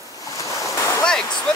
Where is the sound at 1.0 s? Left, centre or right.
Centre.